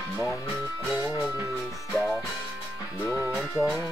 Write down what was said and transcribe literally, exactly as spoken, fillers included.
Monopolista, luonto.